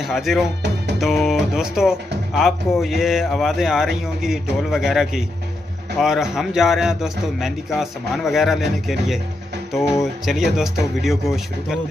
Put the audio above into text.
हाजिर हूँ। तो दोस्तों, आपको ये आवाज़ें आ रही होंगी ढोल वगैरह की, और हम जा रहे हैं दोस्तों मेहंदी का सामान वगैरह लेने के लिए। तो चलिए दोस्तों, वीडियो को शुरू करते हैं।